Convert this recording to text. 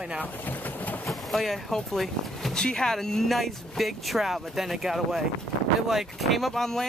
Now. Oh yeah, hopefully. She had a nice big trout, but then it got away. It like came up on land.